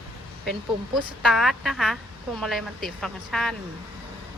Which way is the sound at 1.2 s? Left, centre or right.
Centre.